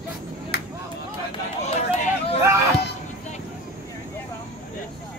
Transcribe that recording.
Keep working, keep working.